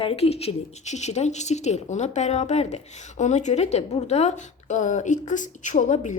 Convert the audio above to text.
Fərqi 2-dir. 2 2-dən kiçik deyil, ona bərabərdir. Ona görə də burada x 2 ola bilməz.